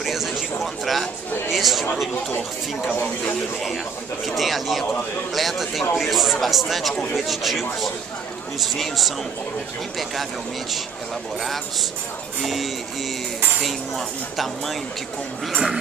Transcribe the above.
Surpresa de encontrar este produtor Finca Valdeguinea, que tem a linha completa, tem preços bastante competitivos, os vinhos são impecavelmente elaborados e tem um tamanho que combina.